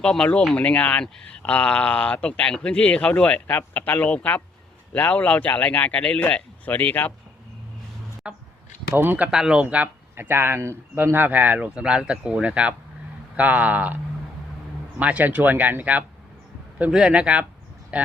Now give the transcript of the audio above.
ก็มาร่วมในงาน ตกแต่งพื้นที่ให้เขาด้วยครับกัปตันโลมครับ แล้วเราจะรายงานกันเรื่อยๆสวัสดีครับ ผมกัปตันโลมครับ อาจารย์เบิ้มท่าแพรลมสำราญรัตกูลนะครับ ก็ มาเชิญชวนกันครับ เพื่อนๆนะครับ